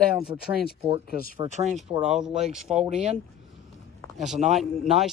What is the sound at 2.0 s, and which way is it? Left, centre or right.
Speech, centre.